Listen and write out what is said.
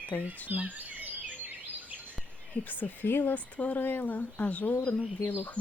Гіпсофіла створила ажурну білу.